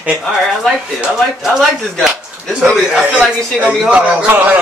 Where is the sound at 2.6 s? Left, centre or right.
Centre.